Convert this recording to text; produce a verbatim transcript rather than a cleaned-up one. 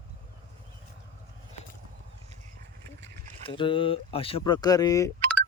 तर अशा प्रकारे.